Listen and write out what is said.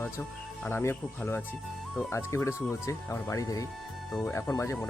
আছো, আর আমিও খুব ভালো আছি। তো আজকে ভিডিও শুরু হচ্ছে আমার বাড়ি থেকেই। তো এখন বাজে।